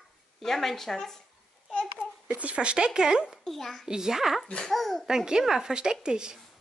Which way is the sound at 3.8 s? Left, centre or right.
Centre.